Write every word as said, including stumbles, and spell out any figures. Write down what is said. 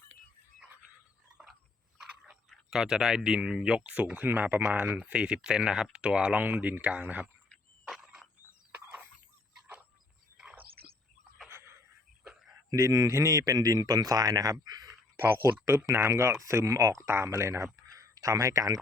ก็จะได้ดินยกสูงขึ้นมาประมาณ สี่สิบ เซนนะครับ ตัวร่องดินกลางนะครับ ดินที่นี่เป็นดินปนทรายนะครับ พอขุดปุ๊บน้ำก็ซึมออกตามมาเลยนะครับ ทำให้การ